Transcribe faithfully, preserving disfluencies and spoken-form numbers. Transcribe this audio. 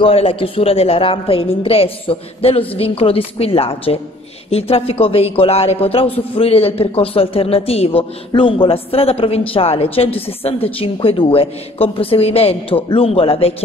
La chiusura della rampa in ingresso dello svincolo di Squillace. Il traffico veicolare potrà usufruire del percorso alternativo lungo la strada provinciale centosessantacinque due, con proseguimento lungo la vecchia